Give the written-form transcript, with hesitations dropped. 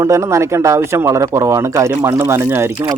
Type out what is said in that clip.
അതുകൊണ്ട് തന്നെ നനയ്ക്കേണ്ട ആവശ്യം വളരെ കുറവാണ്. കാര്യം മണ്ണ് നനഞ്ഞായിരിക്കും.